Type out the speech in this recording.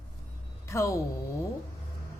ठौ.